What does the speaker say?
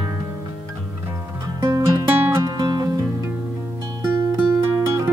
(no speech)